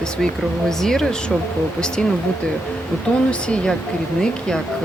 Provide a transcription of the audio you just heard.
Свій кругозір, щоб постійно бути у тонусі як керівник, як